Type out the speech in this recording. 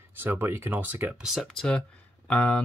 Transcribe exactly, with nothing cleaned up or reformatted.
So, but you can also get Perceptor and